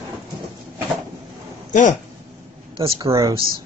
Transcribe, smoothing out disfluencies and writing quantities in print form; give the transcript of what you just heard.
Yeah, that's gross.